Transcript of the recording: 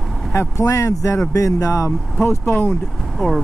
Have plans that have been postponed or